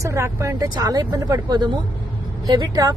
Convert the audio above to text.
రాకపోయి ఉంటే చాలా ఇబ్బంది పడిపోదాము. Heavy traffic.